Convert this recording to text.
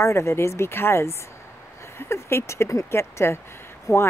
Part of it is because they didn't get to whine.